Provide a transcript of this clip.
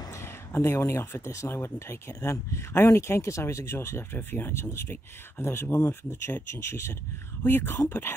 And they only offered this, and I wouldn't take it then. I only came because I was exhausted after a few nights on the street. And there was a woman from the church, and she said, "Oh, you can't put